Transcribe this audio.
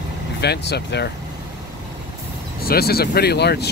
Vents up there. So this is a pretty large